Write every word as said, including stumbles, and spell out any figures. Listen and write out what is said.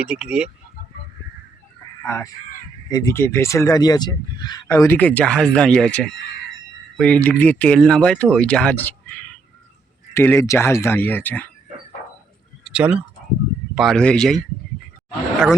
এদিক দিয়ে, আর এদিকে ভেসেল দাঁড়িয়ে আছে, আর ওইদিকে জাহাজ দাঁড়িয়ে আছে। ওই দিক দিয়ে তেল নামায় তো, ওই জাহাজ, তেলের জাহাজ দাঁড়িয়ে আছে। চলো পার হয়ে যাই এখন।